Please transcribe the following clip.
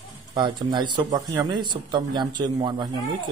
បាទចំណែកស៊ុបរបស់ខ្ញុំនេះស៊ុបតុំញ៉ាំជើងមាន់របស់ខ្ញុំនេះ។